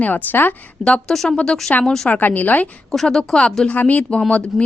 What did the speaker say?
নেওয়াজ শাহ, দপ্তর সম্পাদক শ্যামল সরকার নিলয়, কোষাধ্যক্ষ আব্দুল হামিদ, মোহাম্মদ।